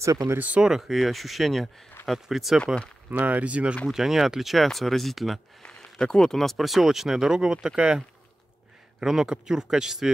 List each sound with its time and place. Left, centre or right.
0.0 s speech: right
0.6 s speech: centre
2.6 s speech: left
3.1 s speech: right
3.9 s speech: centre
5.6 s speech: centre
9.0 s speech: centre